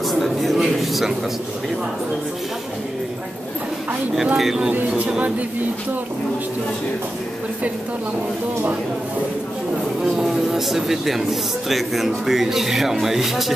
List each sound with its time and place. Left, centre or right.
0.2 s a sound: centre
4.4 s speech: centre
4.6 s speech: centre
10.0 s speech: centre